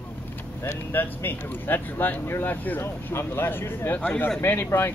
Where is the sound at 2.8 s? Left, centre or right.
Left.